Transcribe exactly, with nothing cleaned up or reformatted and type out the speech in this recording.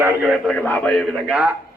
పారిశ్రామికవేత్తలకు లాభమయ్యే విధంగా.